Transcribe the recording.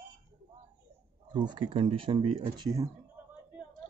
Roof की condition भी अच्छी है।